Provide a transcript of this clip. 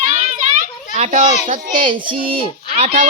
8 87, 8.